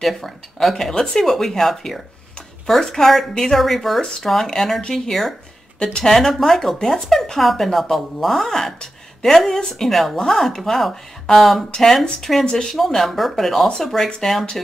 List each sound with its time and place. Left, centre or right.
0.0 s speech: centre
5.8 s speech: centre
11.7 s speech: centre